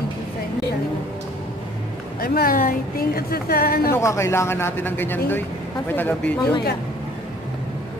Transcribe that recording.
Ay, may tingin ka sa ano. Ano ka kailangan natin ng ganyan, Doy? May taga-video. Mamaya.